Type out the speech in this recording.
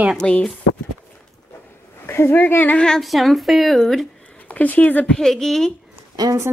Can't leave. Because we're going to have some food. Because he's a piggy. And